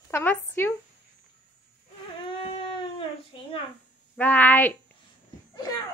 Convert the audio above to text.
Tá macio. Não sei não. Vai.